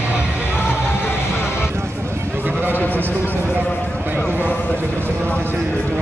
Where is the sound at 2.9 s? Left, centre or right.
Right.